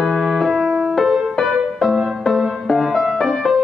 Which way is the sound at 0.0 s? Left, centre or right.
Centre.